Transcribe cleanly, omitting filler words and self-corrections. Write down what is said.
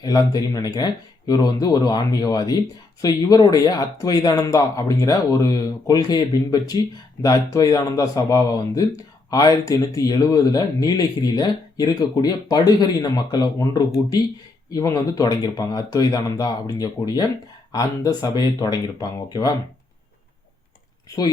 எல்லாம் தெரியும்னு நினைக்கிறேன். இவர் வந்து ஒரு ஆன்மீகவாதி. ஸோ இவருடைய அத்வைதானந்தா அப்படிங்கிற ஒரு கொள்கையை பின்பற்றி இந்த அத்வைதானந்தா சபாவை வந்து 1870 நீலகிரியில் இருக்கக்கூடிய படுகர் இன மக்களை ஒன்று கூட்டி இவங்க வந்து தொடங்கியிருப்பாங்க. அத்வைதானந்தா அப்படிங்கக்கூடிய அந்த சபையை தொடங்கியிருப்பாங்க. ஓகேவா? ஸோ